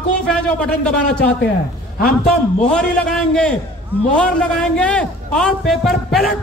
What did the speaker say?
बेवकूफ है जो बटन दबाना चाहते हैं। हम तो मोहर ही लगाएंगे, मोहर लगाएंगे और पेपर बैलेट।